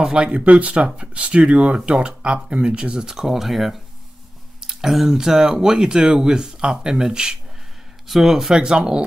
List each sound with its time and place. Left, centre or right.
0.0 s speech: right